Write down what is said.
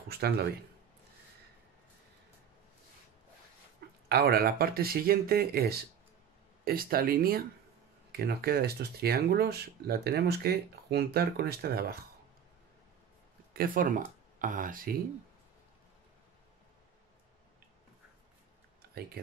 Ajustando bien. Ahora la parte siguiente es esta línea que nos queda de estos triángulos, la tenemos que juntar con esta de abajo. ¿Qué forma? Así. Ahí queda.